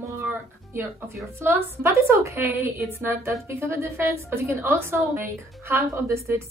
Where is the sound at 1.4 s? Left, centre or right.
Right.